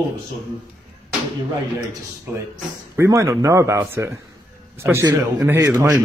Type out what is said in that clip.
All of a sudden, your radiator splits. We might not know about it, especially in the heat of the moment.